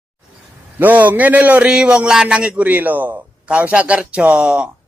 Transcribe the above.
Lho, ngene lho Ri, wong lanang iku Ri lho. Gak usah kerja.